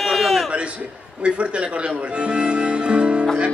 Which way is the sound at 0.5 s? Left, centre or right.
Right.